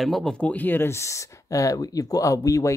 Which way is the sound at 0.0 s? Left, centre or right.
Centre.